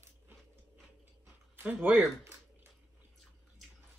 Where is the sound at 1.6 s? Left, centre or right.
Right.